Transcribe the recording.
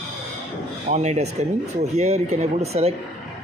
Online is coming. So here you can able to select.